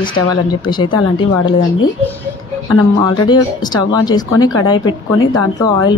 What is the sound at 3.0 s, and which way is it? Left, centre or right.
Speech, centre.